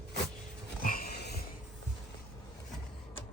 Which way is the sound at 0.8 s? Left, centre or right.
Left.